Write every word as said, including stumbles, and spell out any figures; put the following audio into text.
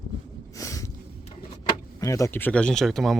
Nie, taki przekaźniczek tu mam.